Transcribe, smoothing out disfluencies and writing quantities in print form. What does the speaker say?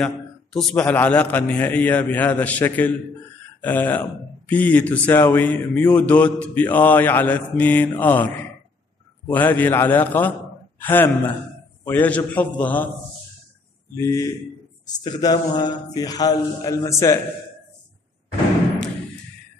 تصبح العلاقة النهائية بهذا الشكل، P تساوي mu dot BI على 2 R. وهذه العلاقة هامة ويجب حفظها لاستخدامها في حل المسائل.